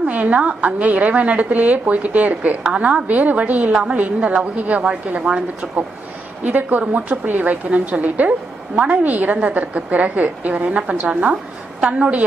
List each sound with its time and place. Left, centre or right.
0.0 s a woman's voice: right
6.4 s a woman's voice: right